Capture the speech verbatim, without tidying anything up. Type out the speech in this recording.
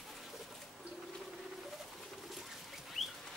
(no speech)